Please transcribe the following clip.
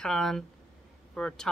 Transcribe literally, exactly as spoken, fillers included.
Con for